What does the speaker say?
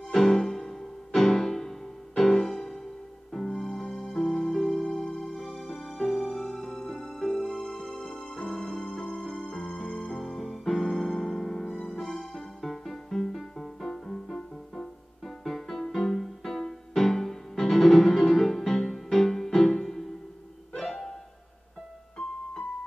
(no speech)